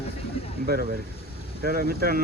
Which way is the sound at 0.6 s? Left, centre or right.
Right.